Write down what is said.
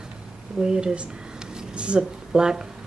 The way it is. This is a black.